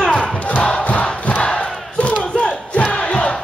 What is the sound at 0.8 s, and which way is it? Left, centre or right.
Crowd, left.